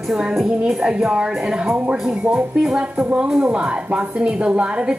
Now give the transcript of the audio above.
To him, he needs a yard and a home where he won't be left alone a lot. Boston needs a lot of